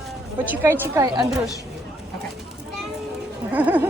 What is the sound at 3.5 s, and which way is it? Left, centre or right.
Speech, centre.